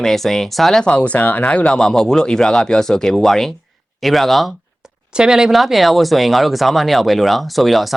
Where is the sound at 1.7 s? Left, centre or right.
Centre.